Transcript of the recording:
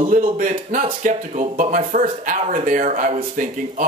Little bit, not skeptical, but my first hour there I was thinking, oh,